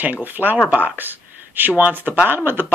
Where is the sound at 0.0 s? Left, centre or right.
Right.